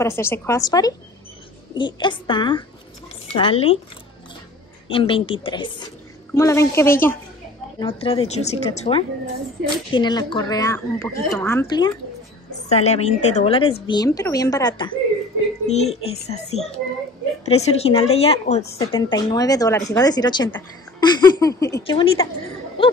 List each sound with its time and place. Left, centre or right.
0.0 s speech: centre
4.8 s speech: centre
7.8 s speech: centre